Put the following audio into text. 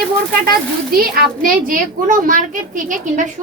বোরকাটা যদি আপনি যে কোনো মার্কেট থেকে কিংবা।